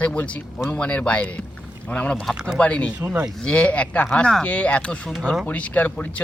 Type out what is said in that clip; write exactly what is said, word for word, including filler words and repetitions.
বলছি, অনুমানের বাইরে। মানে আমরা ভাবতে পারিনি কিছু নাই। যে একটা হাঁসকে এত সুন্দর হ্যাঁ। পরিষ্কার পরিচ্ছন্ন।